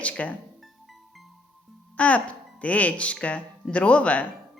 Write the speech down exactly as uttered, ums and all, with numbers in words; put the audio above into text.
Аптечка. Дрова.